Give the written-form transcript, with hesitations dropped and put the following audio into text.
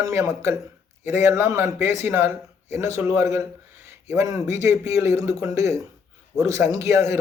மக்கள். இதையெல்லாம் நான் பேசினால் என்ன சொல்வார்கள்? இவன் பிஜேபியில் இருந்து கொண்டு ஒரு சங்கியாக.